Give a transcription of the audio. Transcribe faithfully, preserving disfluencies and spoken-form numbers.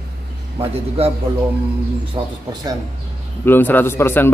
Maju juga belum seratus persen. Belum seratus persen.